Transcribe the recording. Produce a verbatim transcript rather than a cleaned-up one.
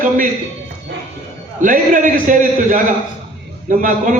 ಕಮ್ಮಿ ಇತ್ತು. ಲೈಬ್ರರಿಗೆ ಸೇರಿತ್ತು ಜಾಗ ನಮ್ಮ ಕೋನ.